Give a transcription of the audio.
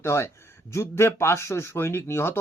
হয়। যুদ্ধে 500 সৈনিক নিহত।